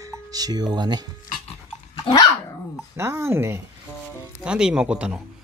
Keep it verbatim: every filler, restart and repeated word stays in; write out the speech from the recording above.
腫瘍がね。なんでなんで今怒ったの？